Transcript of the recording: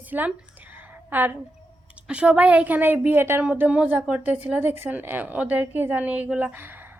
আর সবাই এইখানে এই বিয়েটার মধ্যে মজা করতেছিল, দেখছেন ওদের কি জানি এগুলা।